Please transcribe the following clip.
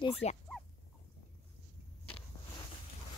Dus ja.